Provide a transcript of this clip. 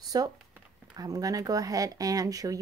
So I'm gonna go ahead and show you.